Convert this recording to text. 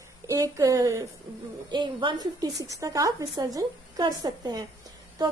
156 तक आप विसर्जन कर सकते हैं। तो।